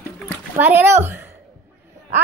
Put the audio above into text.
Pare rău.